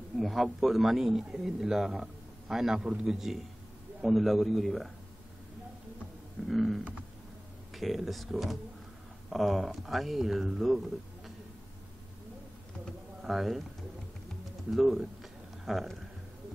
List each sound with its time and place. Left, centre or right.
0.1 s speech: centre
6.4 s speech: centre
13.2 s speech: centre
14.7 s speech: centre